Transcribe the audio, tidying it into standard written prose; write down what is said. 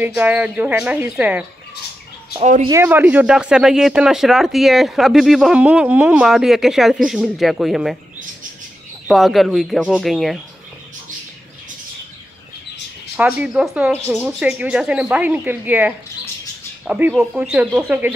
का जो है ना हिस्सा है। और ये वाली जो डक्स है ना, ये इतना शरारती है, अभी भी वह मुँह मार रही है कि शायद फिश मिल जाए कोई हमें। पागल हो गई हैं। हादी दोस्तों गुस्से की वजह से ना बाहर निकल गया है। अभी वो कुछ दोस्तों के।